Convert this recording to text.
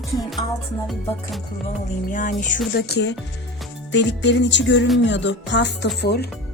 Bütün altına bir bakın, kurban olayım. Yani şuradaki deliklerin içi görünmüyordu. Pasta full.